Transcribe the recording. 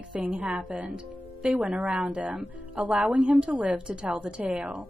Thing happened. They went around him, allowing him to live to tell the tale.